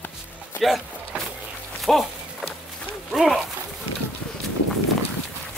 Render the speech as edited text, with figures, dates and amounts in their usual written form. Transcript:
Gel. Oh.